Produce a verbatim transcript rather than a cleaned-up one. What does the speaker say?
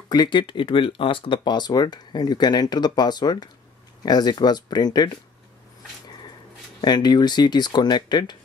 Click it, it will ask the password and you can enter the password as it was printed, and you will see it is connected.